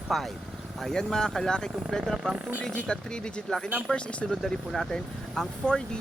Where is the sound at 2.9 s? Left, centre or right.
Centre.